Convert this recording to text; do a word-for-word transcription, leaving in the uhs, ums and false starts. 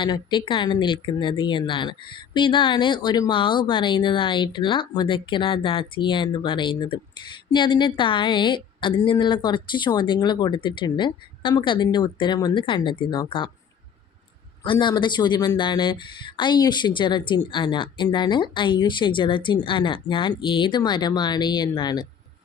ഒറ്റയ്ക്കാണ് നിൽക്കുന്നത് എന്നാണ്. അപ്പോൾ ഇതാണ് ഒരു മാവ് പറയുന്നതായിട്ടുള്ള മുദക്കിറ ദാത്തിയ എന്ന് പറയുന്നത്. ഇനി അതിന്റെ താഴെ അതിൽ നിന്നുള്ള കുറച്ച് ചോദ്യങ്ങൾ കൊടുത്തിട്ടുണ്ട്. നമുക്കതിന്റെ ഉത്തരം ഒന്ന് കണ്ടെത്തി നോക്കാം. ഒന്നാമത്തെ ചോദ്യം എന്താണ്? അയ്യു ഷജറത്തിൻ അന. എന്താണ്? അയ്യു ഷജറത്തിൻ അന, ഞാൻ ഏത് മരമാണ് എന്നാണ്.